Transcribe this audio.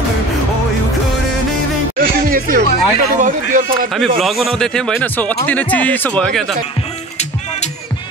हामी भ्लग बनाउँदै थियौँ होइन, सो अति नै चिसो भयो क्या त।